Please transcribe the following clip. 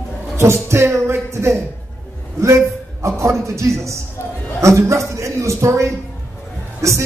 So stay right today. Live according to Jesus. And the rest of the end of the story, the same.